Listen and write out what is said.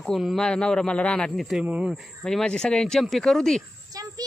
कोण माझा नवरा मला रानात नेतोय म्हणून, म्हणजे माझी सगळ्यांची चंपी करू दी. चंपी.